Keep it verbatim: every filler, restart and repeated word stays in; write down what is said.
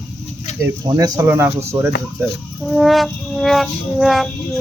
এই ফোনে চলো না, চোরে ধরতে হবে।